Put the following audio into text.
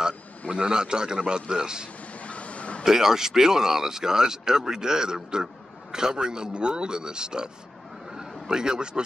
When they're not talking about this. They are spewing on us, guys, every day. They're covering the world in this stuff. But yet we're supposed